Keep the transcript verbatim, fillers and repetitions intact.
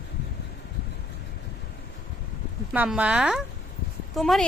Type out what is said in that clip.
মাম্মা, তোমার।